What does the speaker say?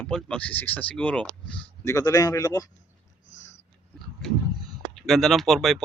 Magsi 6 na siguro. Hindi ko dala yung relo ko. Ganda ng 4x4.